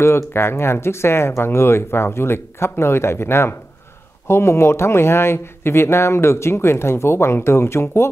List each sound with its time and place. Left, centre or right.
0.0 s speech: left